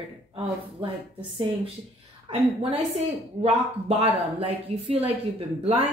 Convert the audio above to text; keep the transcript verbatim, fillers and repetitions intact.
Of like the same shit. I'm when I say rock bottom, like you feel like you've been blind.